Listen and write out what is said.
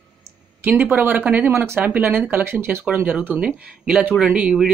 కింది పొర వరకు అనేది మనకు శాంపిల్ అనేది కలెక్షన్ చేసుకోవడం జరుగుతుంది. ఇలా చూడండి ఈ వీడియో.